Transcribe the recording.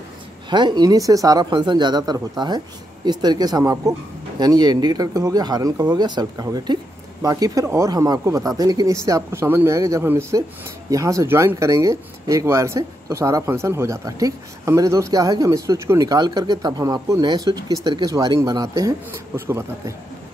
हैं, इन्हीं से सारा फंक्शन ज़्यादातर होता है। इस तरीके से हम आपको, यानी ये इंडिकेटर का हो गया, हार्न का हो गया, सेल्फ का हो गया, ठीक। बाकी फिर और हम आपको बताते हैं, लेकिन इससे आपको समझ में आएगा जब हम इससे यहाँ से ज्वाइन करेंगे एक वायर से तो सारा फंक्शन हो जाता है, ठीक। अब मेरे दोस्त क्या है कि हम इस स्विच को निकाल करके तब हम आपको नए स्विच किस तरीके से वायरिंग बनाते हैं उसको बताते हैं।